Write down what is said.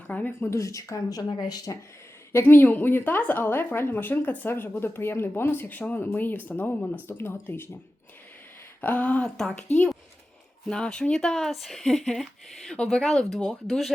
Грамів. Ми дуже чекаємо вже нарешті, як мінімум, унітаз, але пральна машинка — це вже буде приємний бонус, якщо ми її встановимо наступного тижня. Так, і наш унітаз обирали вдвох. Дуже.